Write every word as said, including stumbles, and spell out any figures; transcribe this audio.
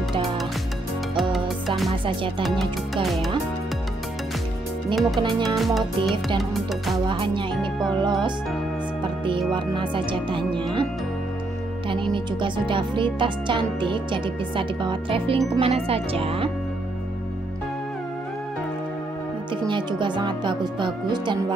Sudah eh, sama sajadahnya juga ya. Ini mukenanya motif dan untuk bawahannya ini polos seperti warna sajadahnya. Dan ini juga sudah free tas cantik, jadi bisa dibawa traveling kemana saja. Motifnya juga sangat bagus-bagus dan